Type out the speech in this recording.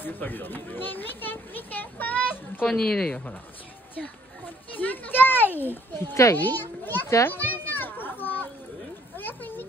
ここにいるよ、ほら。ちっちゃい。ちっちゃい？ちっちゃい？おやすみ。